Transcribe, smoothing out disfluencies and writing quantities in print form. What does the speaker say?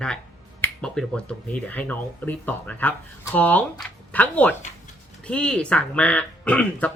ได้ บ๊อบวีรพลตรงนี้เดี๋ยวให้น้องรีบตอบนะครับ ของทั้งหมด ที่สั่งมา จะ